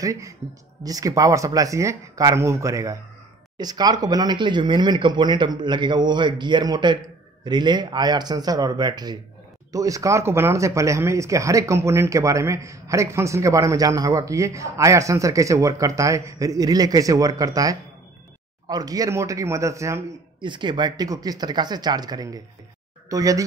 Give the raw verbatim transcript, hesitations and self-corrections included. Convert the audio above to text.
जिसके power supply से ये कार मूव करेगा। इस कार को बनाने के लिए जो main main component लगेगा वो है gear motor, relay, I R sensor और बैटरी। तो इस कार को बनाने से पहले हमें इसके हर एक कंपोनेंट के बारे में, हर एक फंक्शन के बारे में जानना होगा कि ये I R sensor कैसे वर्क करता है, रिले कैसे वर्क करता है और गियर मोटर की मदद से हम इसके बैटरी को किस तरीका से चार्ज करेंगे। तो यदि।